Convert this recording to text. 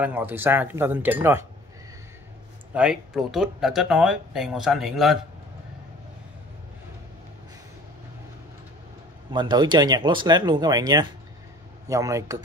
Đang ngồi từ xa chúng ta tinh chỉnh rồi. Đấy, Bluetooth đã kết nối, đèn màu xanh hiện lên. Mình thử chơi nhạc lossless luôn các bạn nha. Dòng này cực.